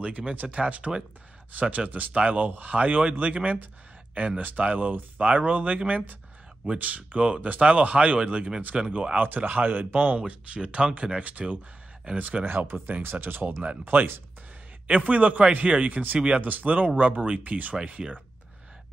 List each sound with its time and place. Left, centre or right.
0.6 s speech: right
1.9 s speech: right
2.1 s speech: right
9.2 s speech: right
13.0 s speech: right
14.9 s speech: right
15.9 s speech: right
17.8 s speech: right